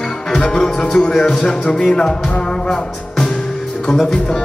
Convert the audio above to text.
Con le abbronzature a 100.000 watt e con la vita.